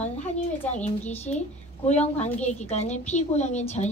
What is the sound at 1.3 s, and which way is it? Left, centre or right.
Speech, left.